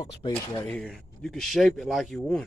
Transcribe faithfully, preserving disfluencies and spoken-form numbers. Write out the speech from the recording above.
Space right here. You can shape it like you want.